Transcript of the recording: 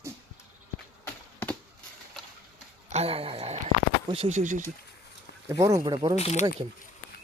আয় আয় আয় আয় আয়, ওই ওই ওই ওই, বড় হোক বেটা, বড় তো মোরাই কেন।